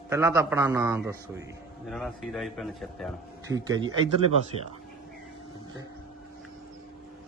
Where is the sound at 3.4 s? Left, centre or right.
Centre.